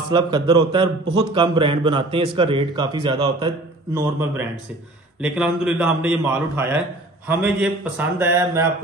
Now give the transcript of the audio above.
Slub खद्दर होता है और बहुत कम ब्रांड बनाते हैं, इसका रेट काफ़ी ज़्यादा होता है नॉर्मल ब्रांड से, लेकिन अल्हम्दुलिल्लाह हमने ये माल उठाया है, हमें ये पसंद आया है। मैं आपको